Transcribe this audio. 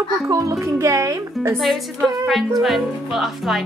Super cool looking game. I played this with my friends when, well, after like